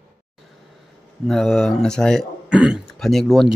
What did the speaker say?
ꯉꯁꯥꯏ ꯐꯅꯦꯛ ꯂꯣꯟꯒꯤ꯫